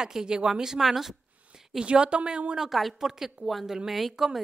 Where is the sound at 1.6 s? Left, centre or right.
Centre.